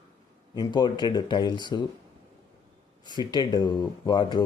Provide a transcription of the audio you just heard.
Imported tiles, fitted wardrobe.